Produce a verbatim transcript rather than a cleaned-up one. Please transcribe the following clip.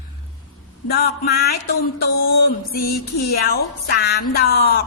ดอกไม้ตูมตูมๆสีเขียวสามดอก